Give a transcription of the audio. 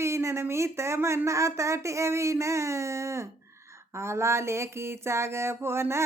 न मी तमन्नात ठेवीन. आला लेकीचा ग फोन.